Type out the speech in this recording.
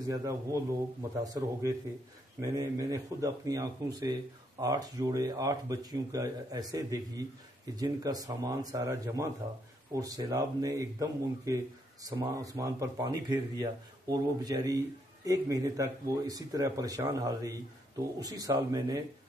ज़्यादा वो लोग मुतासर हो गए थे। मैंने खुद अपनी आंखों से 8 जोड़े 8 बच्चियों का ऐसे देखी कि जिनका सामान सारा जमा था और सैलाब ने एकदम उनके सामान पर पानी फेर दिया और वो बेचारी एक महीने तक वो इसी तरह परेशान हाल रही। तो उसी साल मैंने।